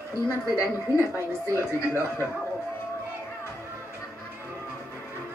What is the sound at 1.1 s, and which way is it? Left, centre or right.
A woman's voice, left.